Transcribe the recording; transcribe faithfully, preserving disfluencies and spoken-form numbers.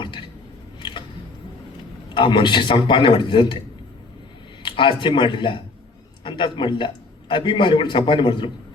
ಮಾಡ್ತಾರೆ. ಆ ಮನುಷ್ಯ ಸಂಪಾದನೆ ಮಾಡಿದಂತೆ, ಆಸ್ತಿ ಮಾಡಲಿಲ್ಲ, ಅಂತಸ್ತು ಮಾಡಲಿಲ್ಲ, ಅಭಿಮಾನಿಗಳು ಸಂಪಾದನೆ ಮಾಡಿದ್ರು.